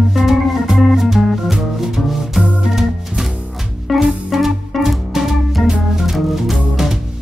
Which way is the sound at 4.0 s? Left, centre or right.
Centre.